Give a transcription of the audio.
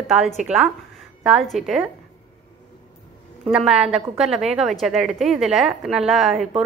தாளிச்சிக்கலாம். தாளிச்சிட்டு நம்ம அந்த குக்கரில் வேக வச்சதை எடுத்து இதில் நல்லா.